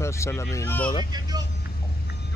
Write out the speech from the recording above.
First Salamin border.